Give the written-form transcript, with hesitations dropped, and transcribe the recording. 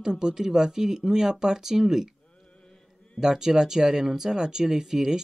Împotriva firii nu-i aparțin lui. Dar cela ce a renunțat la cele firești